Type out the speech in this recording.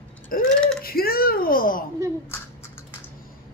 Ooh, cool.